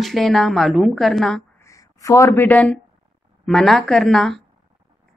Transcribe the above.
लेना, मालूम करना। फॉरबिडन, मना करना।